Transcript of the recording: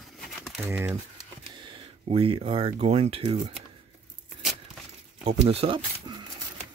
And we are going to open this up.